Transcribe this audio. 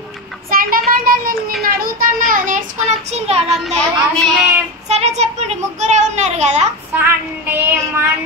Sunday Monday నేను నిన్ను అడుగుతాను, నేర్చుకొని వచ్చిండ్రు అందరూ? సరే చెప్పండి, ముగ్గురే ఉన్నారు కదా. Sunday.